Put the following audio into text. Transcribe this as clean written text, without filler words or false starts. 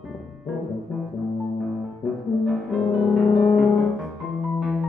(no speech)